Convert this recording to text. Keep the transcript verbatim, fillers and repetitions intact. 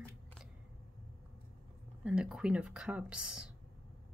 And the Queen of Cups.